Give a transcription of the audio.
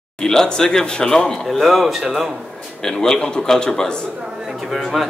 Gilad Segev, shalom. Hello, shalom. And welcome to Culture Buzz. Thank you very much.